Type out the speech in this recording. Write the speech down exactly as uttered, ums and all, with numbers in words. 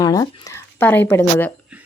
പറയപ്പെടുന്നത്.